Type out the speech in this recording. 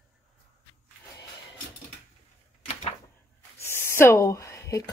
So it